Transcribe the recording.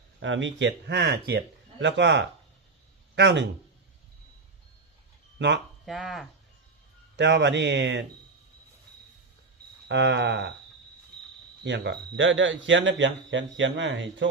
มี 757 แล้วก็ 91 เนาะ จ้า แต่ว่าบัดนี้ อิหยังก็ เดี๋ยวเขียนนะเปียง เขียนมาให้โช